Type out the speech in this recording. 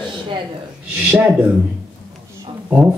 Shadow. Shadow of.